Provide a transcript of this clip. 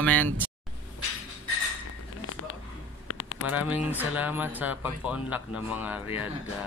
Comment. Maraming salamat sa pagpa-unlock ng mga Riyadh.